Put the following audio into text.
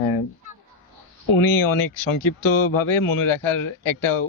উনি অনেক সংক্ষিপ্তভাবে মনে রাখার একটা।